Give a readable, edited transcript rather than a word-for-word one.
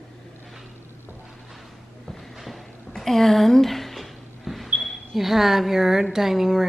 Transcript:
And you have your dining room.